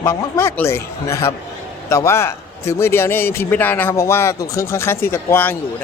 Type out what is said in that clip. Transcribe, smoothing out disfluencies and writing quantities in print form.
บางมาก ๆ เลยนะครับ แต่ว่าถือมือเดียวเนี่ยยังพิมพ์ไม่ได้นะครับ เพราะว่าตัวเครื่องค่อนข้างที่จะกว้างอยู่